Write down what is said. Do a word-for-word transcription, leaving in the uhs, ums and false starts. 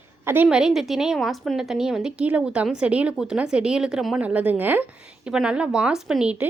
அதே மாதிரி இந்த திணையை வாஷ் பண்ண தண்ணியை வந்து கீழே ஊற்றாமல் செடிகளுக்கு ஊற்றுனா செடிகளுக்கு ரொம்ப நல்லதுங்க. இப்போ நல்லா வாஷ் பண்ணிவிட்டு.